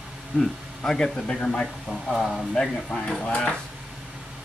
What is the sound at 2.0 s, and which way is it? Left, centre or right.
Speech, centre.